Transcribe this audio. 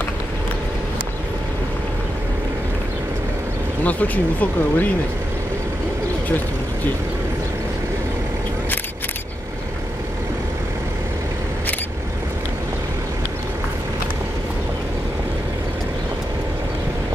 У нас очень высокая аварийность с участием детей.